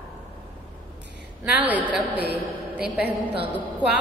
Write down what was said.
Na letra B, tem perguntando qual